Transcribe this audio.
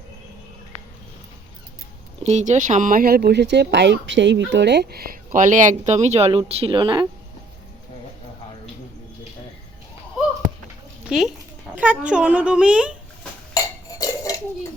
এই যে সাবমার্শাল বসেছে, পাইপ সেই ভিতরে, কলে একদমই জল উঠছিল না। কি খাচ্ছ অনু তুমি?